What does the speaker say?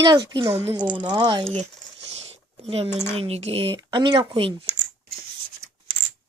아미나 스핀 얻는 거구나. 이게 뭐냐면은 이게 아미나 코인.